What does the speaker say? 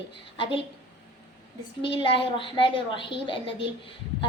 അതിൽ ബിസ്മില്ലാഹിർ റഹ്മാനിർ റഹീം എന്നതിൽ.